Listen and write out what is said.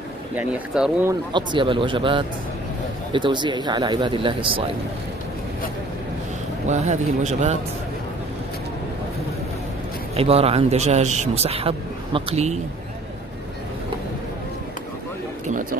يعني يختارون أطيب الوجبات لتوزيعها على عباد الله الصائمين. وهذه الوجبات عبارة عن دجاج مسحب مقلي كما ترون.